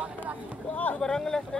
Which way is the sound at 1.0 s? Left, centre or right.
Centre.